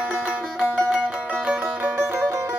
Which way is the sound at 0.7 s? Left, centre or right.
Right.